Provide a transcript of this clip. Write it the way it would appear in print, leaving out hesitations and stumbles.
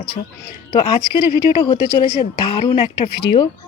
তো আজকের ভিডিওটা হতে চলেছে দারুণ একটা ভিডিও।